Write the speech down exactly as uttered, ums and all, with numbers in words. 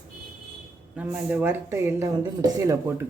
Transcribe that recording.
நம்ம இந்த வறுத்த எள்ளை வந்து மிக்சியில் போட்டு.